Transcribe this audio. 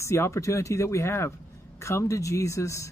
The opportunity that we have. Come to Jesus.